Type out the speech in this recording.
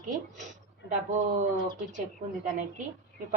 డబ్బు పిచ్చి ఎక్కువ ఉంది తనకి.